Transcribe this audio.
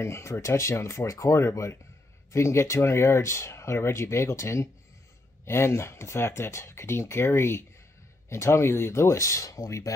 For a touchdown in the fourth quarter, but if we can get 200 yards out of Reggie Begelton, and the fact that Kadeem Carey and Tommy Lee Lewis will be back.